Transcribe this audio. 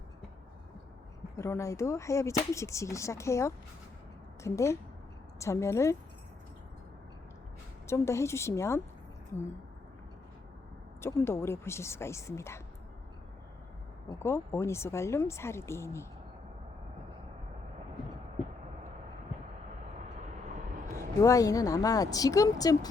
이런 아이도 하엽이 조금씩 지기 시작해요. 근데 전면을 좀 더 해주시면 조금 더 오래 보실 수가 있습니다. 요거 오니소갈룸 사르디니. 요 아이는 아마 지금쯤